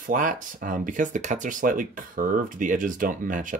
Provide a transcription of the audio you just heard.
Flat, because the cuts are slightly curved, the edges don't match up.